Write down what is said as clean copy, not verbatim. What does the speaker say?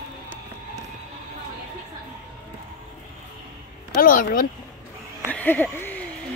Hello, everyone.